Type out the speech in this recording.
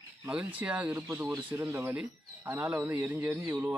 மகிழ்ச்சியாக இருப்பது ஒரு சிறந்த வழி. அதனால் வந்து எரிஞ்சு எரிஞ்சு விழுவாங்க.